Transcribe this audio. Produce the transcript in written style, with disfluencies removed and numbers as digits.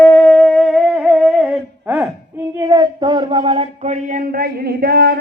இங்கிதத்தோர் பவளக்கொடி என்ற இனிதான.